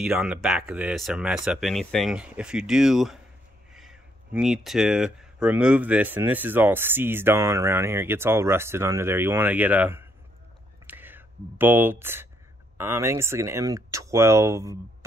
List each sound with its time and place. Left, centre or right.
0.0 s speech: centre
10.9 s whispering: centre
12.7 s speech: centre